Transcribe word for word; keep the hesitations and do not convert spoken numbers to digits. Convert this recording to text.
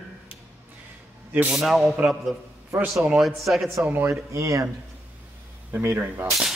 It will now open up the first solenoid, second solenoid, and the metering valve.